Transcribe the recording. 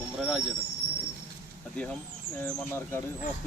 രാജേട്ടൻ, അദ്ദേഹം മണ്ണാർക്കാട് ഹോസ്പിറ്റൽ.